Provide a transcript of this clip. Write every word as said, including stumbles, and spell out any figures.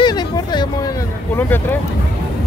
No importa, yo me voy en el columpio tres.